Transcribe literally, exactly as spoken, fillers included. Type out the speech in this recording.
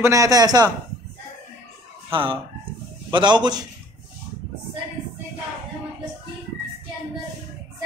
बनाया था ऐसा? हाँ बताओ कुछ। सर इससे क्या होता है, मतलब कि इसके अंदर।